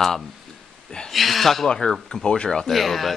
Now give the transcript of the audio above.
Just talk about her composure out there a little bit.